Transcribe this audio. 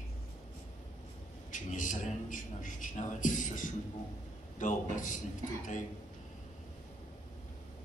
Czy niezręczność nawet w stosunku do obecnych tutaj.